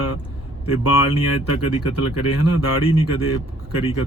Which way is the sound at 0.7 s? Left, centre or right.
Left.